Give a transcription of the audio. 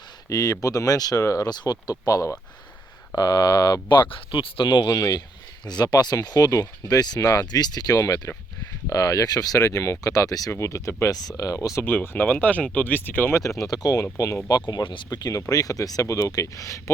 І буде менше розход палива. Бак тут встановлений з запасом ходу десь на 200 км. Якщо в середньому кататись ви будете без особливих навантажень, то 200 км на такому на повному баку можна спокійно проїхати, все буде окей.